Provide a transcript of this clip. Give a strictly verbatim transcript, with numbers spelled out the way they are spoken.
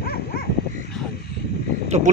हाँ जी। तो।